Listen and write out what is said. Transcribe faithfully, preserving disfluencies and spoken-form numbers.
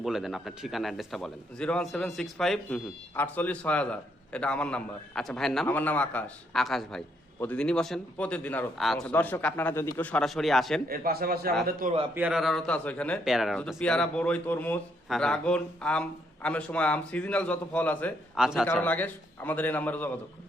বলে দেন, আপনার ঠিকানা অ্যাড্রেসটা বলেন। Zero one seven six five হুম হুম। আটচল্লিশ ছয় হাজার, এটা আমার নাম্বার। আচ্ছা, ভাইয়ের নাম? আমার নাম আকাশ। আকাশ ভাই, প্রতিদিনই বসেন? প্রতিদিন আরো। আচ্ছা দর্শক, আপনারা যদি কেউ সরাসরি আসেন। এর পাশাপাশি আমাদের তোর পেয়ারার আড়ত আছে ওখানে। পেয়ারার আড়ত আছে। পেয়ারা, বরই, তরমুজ, হ্যাঁ, হ্যাঁ। ড্রাগন, আম, আমের সময় আম, সিজনাল যত ফল আছে, যদি কারো আচ্ছা, আচ্ছা। লাগে আমাদের এই নাম্বারে যোগাযোগ করুন।